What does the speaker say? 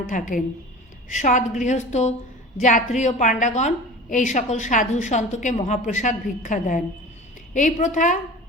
থাকেন। সৎ গৃহস্থ যাত্রী ও পাণ্ডাগণ এই সকল সাধু সন্তকে মহাপ্রসাদ ভিক্ষা দেন। এই প্রথা।